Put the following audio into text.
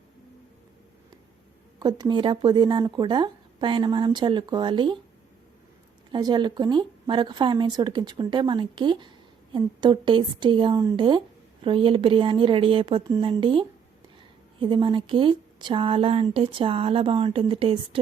కొత్తిమీర, పుదీనాను కూడా పైన మనం చల్లుకోవాలి. ఇలా చల్లుకొని మరొక 5 మినిట్స్ ఉడికించుకుంటే మనకి ఎంతో టేస్టీగా ఉండే రొయ్యల బిర్యానీ రెడీ అయిపోతుందండి. ఇది మనకి చాలా అంటే చాలా బాగుంటుంది టేస్ట్.